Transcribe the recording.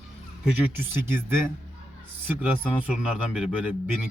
Peugeot 308'de sık rastlanan sorunlardan biri böyle.